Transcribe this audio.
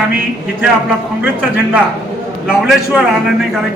आम्ही इथे आपला काँग्रेसचा झेंडा लावल्याशिवाय राहणार नाही, कारण.